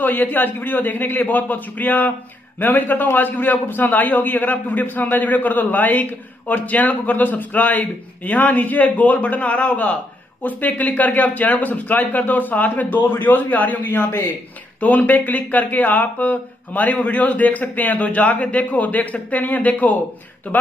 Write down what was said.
तो ये थी आज की वीडियो, देखने के लिए बहुत बहुत शुक्रिया। मैं उम्मीद करता हूँ आज की वीडियो आपको पसंद आई होगी। अगर आपकी वीडियो पसंद आई तो वीडियो कर दो लाइक और चैनल को कर दो सब्सक्राइब। यहाँ नीचे एक गोल बटन आ रहा होगा, उस पर क्लिक करके आप चैनल को सब्सक्राइब कर दो और साथ में दो वीडियोस भी आ रही होंगी यहाँ पे, तो उन पे क्लिक करके आप हमारी वो वीडियोस देख सकते हैं। तो जाके देखो, देख सकते नहीं है देखो। तो।